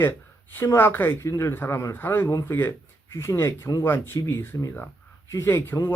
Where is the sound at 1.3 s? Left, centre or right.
Left.